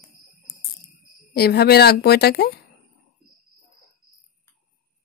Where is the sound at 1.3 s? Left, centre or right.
Left.